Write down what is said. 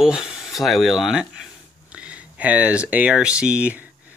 Flywheel on it. Has ARC.